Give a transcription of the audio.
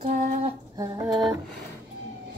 Ka.